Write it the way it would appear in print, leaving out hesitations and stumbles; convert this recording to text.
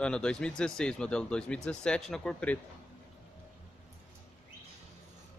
Ano 2016, modelo 2017, na cor preta.